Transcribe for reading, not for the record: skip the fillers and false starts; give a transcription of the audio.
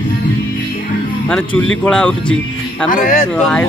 ମାନେ ଚୁଲି ଖୋଳା ହେଉଛି। ଆମ।